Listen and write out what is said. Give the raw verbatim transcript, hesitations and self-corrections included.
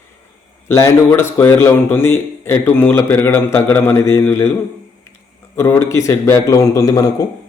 Land కూడా స్క్వేర్లో ఉంటుంది. ఎటు మూల పెరగడం తగ్గడం అనేది ఏమీ లేదు. రోడ్కి సెట్ బ్యాక్లో ఉంటుంది మనకు.